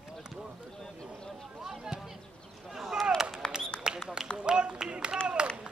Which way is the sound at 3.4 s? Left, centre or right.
Left.